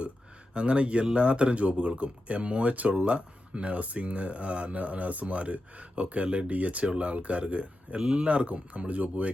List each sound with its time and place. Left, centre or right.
0.5 s speech: right
8.0 s speech: centre
8.3 s speech: right